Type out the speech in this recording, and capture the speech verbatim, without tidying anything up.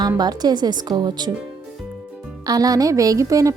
సాంబార్ చేసేసుకోవచ్చు. అలానే వేగిపోయిన.